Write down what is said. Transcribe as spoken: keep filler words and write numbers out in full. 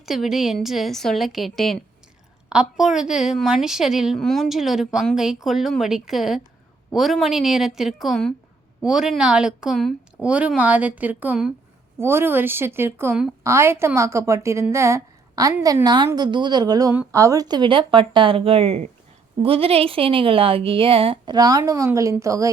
விடு என்று சொல்லக் கேட்டேன். அப்பொழுது மனுஷரில் மூன்றிலொரு பங்கைக் கொல்லும்படிக்கு ஒரு மணி நேரத்திற்கும் ஒரு நாளுக்கும் ஒரு மாதத்திற்கும் ஒரு வருஷத்திற்கும் ஆயத்தமாக்கப்பட்டிருந்த அந்த நான்கு தூதர்களும் அவிழ்த்துவிடப்பட்டார்கள். குதிரை சேனைகளாகிய இராணுவங்களின் தொகை.